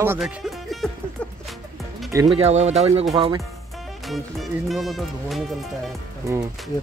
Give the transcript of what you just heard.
इनमें क्या हुआ है बताओ, इनमें गुफाओं में? इनमें को तो धुआं निकलता है। ये।